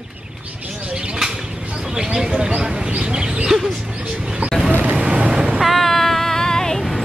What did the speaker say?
Hi!